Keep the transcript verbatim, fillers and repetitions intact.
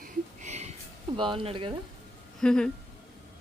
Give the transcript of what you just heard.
బాగున్నాడు కదా.